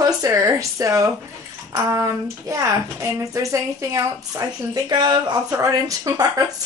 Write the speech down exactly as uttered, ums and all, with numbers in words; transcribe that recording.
Closer. So, um, yeah, and if there's anything else I can think of, I'll throw it in tomorrow's.